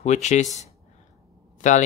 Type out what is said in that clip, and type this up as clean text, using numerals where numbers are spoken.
which is